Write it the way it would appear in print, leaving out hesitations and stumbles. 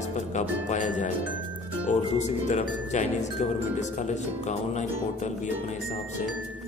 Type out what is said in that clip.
पर काबू पाया जाए। और दूसरी तरफ Chinese government scholarship का ऑनलाइन पोर्टल भी अपने हिसाब से।